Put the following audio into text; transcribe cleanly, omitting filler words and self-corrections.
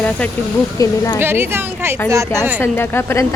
घरासाठी बुक केलेला आहे. घरी जाऊन खायचं आता आणि त्या नाही. संध्याकाळपर्यंत.